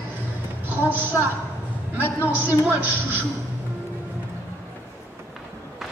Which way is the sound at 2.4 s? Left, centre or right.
Right.